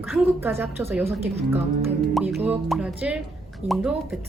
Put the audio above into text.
한국까지 합쳐서 6개 국가. 네, 미국, 브라질, 인도, 베트남.